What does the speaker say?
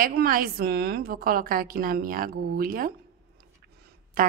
Pego mais um, vou colocar aqui na minha agulha, tá?